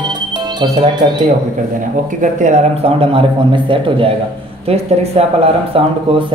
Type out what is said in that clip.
और सेलेक्ट करते ही ओके कर देना है। ओके करते ही अलार्म साउंड हमारे फ़ोन में सेट हो जाएगा। तो इस तरीके से आप अलार्म साउंड को।